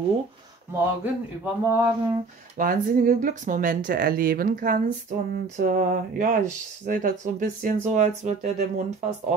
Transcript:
Du morgen, übermorgen wahnsinnige Glücksmomente erleben kannst. Und ja, ich sehe das so ein bisschen so, als würde der Mund fast